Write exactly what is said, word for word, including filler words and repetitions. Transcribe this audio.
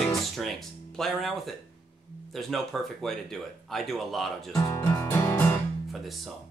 Six strings. Play around with it. There's no perfect way to do it. I do a lot of just for this song.